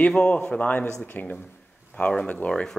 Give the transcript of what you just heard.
Evil, for thine is the kingdom, power, and the glory.